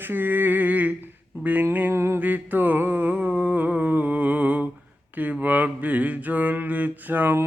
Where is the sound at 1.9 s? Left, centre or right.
Right.